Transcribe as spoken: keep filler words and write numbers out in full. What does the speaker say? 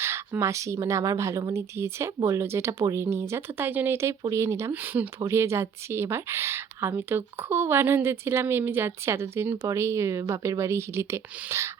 মাসি মানে আমার ভালোমণি দিয়েছে, বললো যে এটা পরিয়ে নিয়ে যা, তো তাই জন্য এটাই পরিয়ে নিলাম। পরিয়ে যাচ্ছি এবার। আমি তো খুব আনন্দে ছিলাম, আমি যাচ্ছি এতদিন পরেই বাপের বাড়ি হিলিতে।